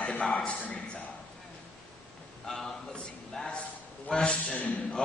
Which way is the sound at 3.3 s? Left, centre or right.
Centre.